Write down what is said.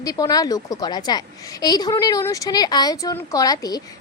উদ্দীপনা লক্ষ্য করা যায়। এই ধরনের অনুষ্ঠানের আয়োজন করাতে।